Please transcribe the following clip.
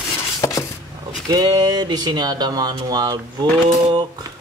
Oke, di sini ada manual book.